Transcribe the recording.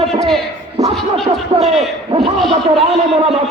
শাপলা চত্বরে হেফাজতের আলেম ওলামা।